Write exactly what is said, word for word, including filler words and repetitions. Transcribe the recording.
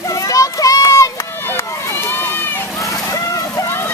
Go, Ken!